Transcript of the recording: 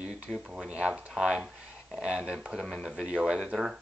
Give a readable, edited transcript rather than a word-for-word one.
YouTube when you have the time, and then put them in the video editor.